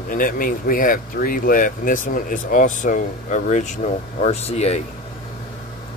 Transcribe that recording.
And that means we have 3 left. And this one is also original RCA.